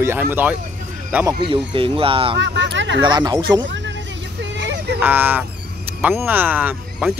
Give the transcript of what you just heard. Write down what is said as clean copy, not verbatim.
Giờ 20 tối. Đó một cái vụ kiện là người ta nổ súng, bắn.